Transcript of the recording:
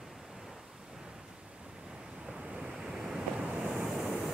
(no speech)